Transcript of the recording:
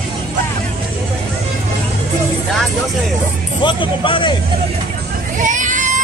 Ya, yo sé. ¡Foto, compadre!